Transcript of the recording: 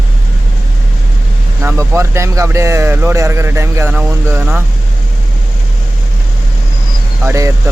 நம்ம போகிற டைமுக்கு அப்படியே லோடு இறக்குற டைமுக்கு எதனா ஊந்துதுன்னா அப்படியே.